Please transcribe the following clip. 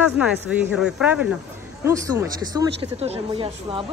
Вона знає своїх героїв, правильно? Ну, сумочки. Сумочки — це теж моя слабость.